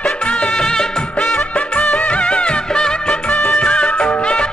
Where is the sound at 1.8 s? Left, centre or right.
Left.